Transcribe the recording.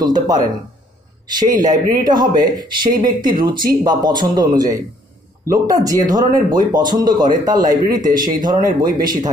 তুলতে পারেন। সেই লাইব্রেরিটা হবে সেই ব্যক্তির রুচি বা পছন্দ অনুযায়ী। লোকটা যে ধরনের বই পছন্দ করে তার লাইব্রেরিতে সেই ধরনের বই বেশি থাকবে।